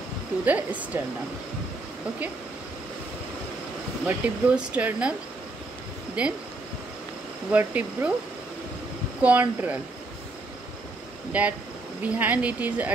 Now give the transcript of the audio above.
To the sternum. Okay, vertebrosternal, then vertebrochondral, that behind it is